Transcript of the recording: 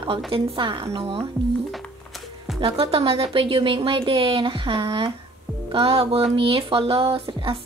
of Gen 3 เนาะนี่ แล้วก็ต่อมาจะเป็น You Make My Day นะคะ ก็ Vermi Follow Set.